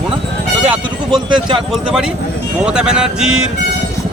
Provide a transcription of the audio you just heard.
না, তবে এতটুকু বলতে পারি, মমতা ব্যানার্জির।